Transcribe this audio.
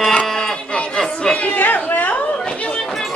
You did that well.